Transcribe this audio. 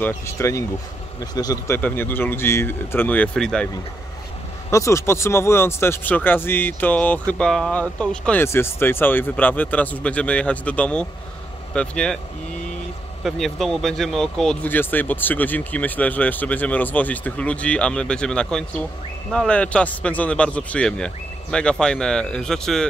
Do jakichś treningów. Myślę, że tutaj pewnie dużo ludzi trenuje freediving. No cóż, podsumowując też przy okazji, to chyba to już koniec jest tej całej wyprawy. Teraz już będziemy jechać do domu pewnie i pewnie w domu będziemy około 20, bo 3 godzinki myślę, że jeszcze będziemy rozwozić tych ludzi, a my będziemy na końcu. No ale czas spędzony bardzo przyjemnie. Mega fajne rzeczy.